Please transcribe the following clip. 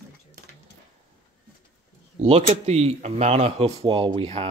Look at the amount of hoof wall we have.